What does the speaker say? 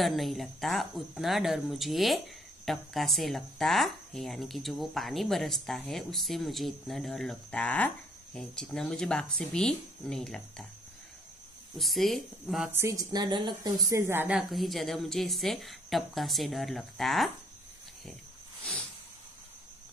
डर नहीं लगता, उतना डर मुझे टपका से लगता है। यानी कि जो वो पानी बरसता है उससे मुझे इतना डर लगता है जितना मुझे बाघ से भी नहीं लगता। उससे बाघ से जितना डर लगता है उससे ज़्यादा, कहीं ज़्यादा मुझे इससे टपका से डर लगता है।